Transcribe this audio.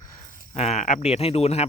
อัปเดตให้ดูนะครับ